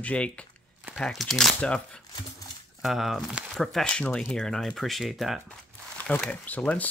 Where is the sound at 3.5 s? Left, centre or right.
Centre.